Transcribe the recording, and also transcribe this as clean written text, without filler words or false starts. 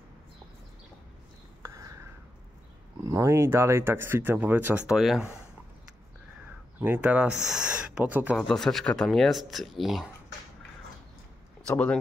No i dalej tak z filtrem powietrza stoję. No i teraz po co ta deseczka tam jest i co będę